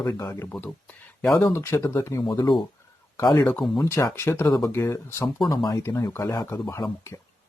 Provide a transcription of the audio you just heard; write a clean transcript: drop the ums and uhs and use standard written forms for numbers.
ಆಗಿರ್ಬೋದು, ಯಾವುದೇ ಒಂದು ಕ್ಷೇತ್ರದಕ್ಕೆ ನೀವು ಮೊದಲು ಕಾಲಿಡೋಕ್ಕೂ ಮುಂಚೆ ಆ ಕ್ಷೇತ್ರದ ಬಗ್ಗೆ ಸಂಪೂರ್ಣ ಮಾಹಿತಿನ ನೀವು ಕಲೆ ಹಾಕೋದು ಬಹಳ ಮುಖ್ಯ.